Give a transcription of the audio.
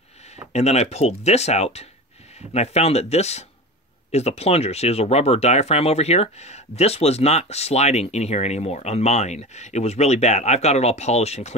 And then I pulled this out, and I found that this is the plunger. See, there's a rubber diaphragm over here. This was not sliding in here anymore on mine. It was really bad. I've got it all polished and clean.